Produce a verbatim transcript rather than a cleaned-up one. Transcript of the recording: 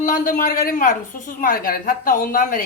Kullandığım margarin var mı? Susuz margarin. Hatta ondan vereyim.